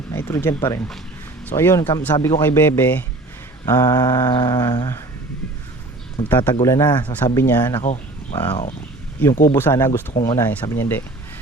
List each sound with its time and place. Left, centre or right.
0.1 s speech: centre
1.5 s mantra: centre
6.2 s mantra: centre
7.0 s speech: centre
7.3 s mantra: centre
7.8 s speech: left
9.5 s mantra: centre